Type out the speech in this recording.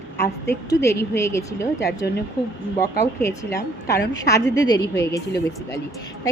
আসতে একটু দেরি হয়ে গেছিলো, যার জন্য খুব বকাও খেয়েছিলাম, কারণ সাজতে দেরি হয়ে গেছিলো বেসিক্যালি। তাই।